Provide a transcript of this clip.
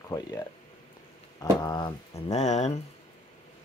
Quite yet. And then